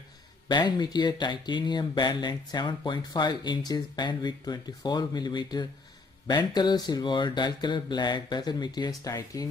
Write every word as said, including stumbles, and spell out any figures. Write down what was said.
Band material titanium, band length seven point five inches, band width twenty-four millimeter, band color silver, dial color black, bezel material titanium.